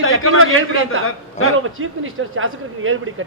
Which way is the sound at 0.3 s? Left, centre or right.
Right.